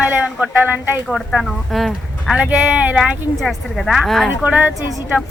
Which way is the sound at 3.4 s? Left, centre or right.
Centre.